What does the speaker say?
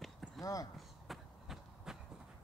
Nine.